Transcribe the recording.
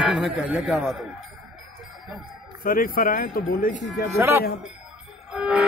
उन्होंने कह दिया क्या बात हो। सर एक सर आए तो बोले कि क्या बोलते हैं यहाँ पे।